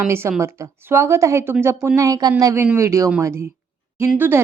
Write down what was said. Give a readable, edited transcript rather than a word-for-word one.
स्वामी समर्थ. स्वागत आहे तुमचं पुन्हा एका नवीन व्हिडिओमध्ये. हिंदू.